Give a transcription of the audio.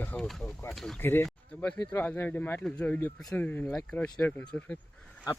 હવે પાછું ઘરે. તો બસ મિત્રો, આજના વિડીયોમાં આટલું. જો વિડીયો પસંદ લાઈક કરો, શેર કરો, સબસ્ક્રાઈબ.